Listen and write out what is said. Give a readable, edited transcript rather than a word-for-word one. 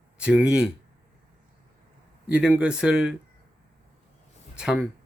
정의 이런 것을 참.